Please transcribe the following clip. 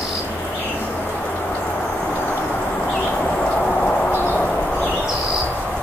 (no speech)